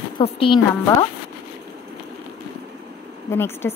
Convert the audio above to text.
15 number. The next is